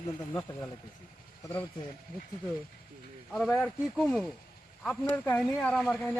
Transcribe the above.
নষ্ট করে লাগতেছি। কথাটা বলছেন? বুঝছি তো। আরে ভাই, আর কি কমু, আপনার কাহিনী আর আমার কাহিনী।